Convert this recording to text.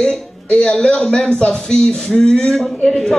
Et à l'heure même, sa fille fut. Und ihre